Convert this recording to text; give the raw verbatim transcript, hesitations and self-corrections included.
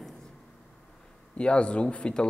E azul fita.